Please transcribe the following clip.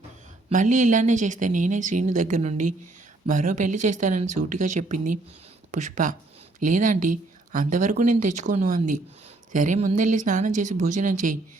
మళ్ళీ ఇలానే చేస్తే నేనే శ్రీను దగ్గర నుండి మరో పెళ్లి చేస్తానని సూటిగా చెప్పింది పుష్ప. లేదాంటీ, అంతవరకు నేను తెచ్చుకోను అంది. సరే ముందెళ్ళి స్నానం చేసి భోజనం చేయి.